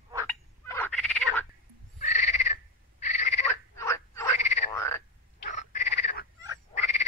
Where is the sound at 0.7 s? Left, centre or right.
Centre.